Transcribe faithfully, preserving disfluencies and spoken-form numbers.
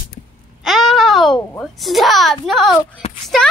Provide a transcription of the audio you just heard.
Ow! Stop! No! Stop!